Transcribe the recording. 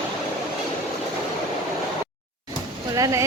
Wala na.